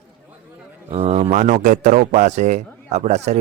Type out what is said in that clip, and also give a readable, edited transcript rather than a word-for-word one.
માનો કે તરોપા છે આપણા શરીર.